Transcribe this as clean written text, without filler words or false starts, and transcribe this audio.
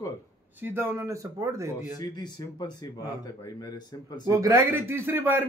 सीधा उन्होंने सपोर्ट दे दिया। सीधी सिंपल सी बात है भाई मेरे, सिंपल। वो ग्रेगरी तीसरी बार।